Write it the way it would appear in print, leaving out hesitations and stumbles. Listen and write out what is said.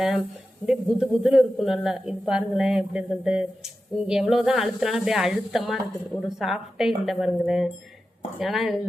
அப்படியே புது புதுன்னு இருக்கும் நல்லா. இது பாருங்களேன் எப்படி இருக்குன்ட்டு. இங்கே எவ்வளோ தான் அழுத்தினாலும் அப்படியே அழுத்தமாக இருக்குது, ஒரு சாஃப்டே இல்லை பாருங்களேன். ஏன்னா.